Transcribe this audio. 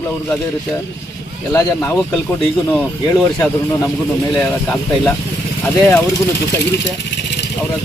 ಅವ್ರಿಗೂ ಅದೇ ಇರುತ್ತೆ. ಎಲ್ಲ ಜನ ನಾವು ಕಲ್ಕೊಂಡು ಈಗೂ 7 ವರ್ಷ ಆದ್ರೂ ನಮಗೂ ಮೇಲೆ ಆಗ್ತಾ ಇಲ್ಲ. ಅದೇ ಅವ್ರಿಗೂ ದುಃಖ ಇರುತ್ತೆ. ಅವರ.